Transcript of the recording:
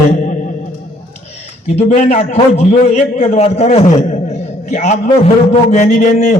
કીધું બેન, આખો જિલ્લો એક જ વાત કરે છે કે આટલો ફેરો તો ગેનીબેનને.